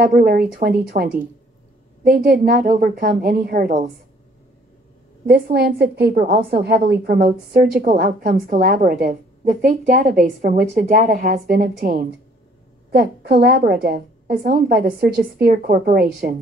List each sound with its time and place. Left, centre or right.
0.0 s a woman's voice: right
5.2 s a woman's voice: right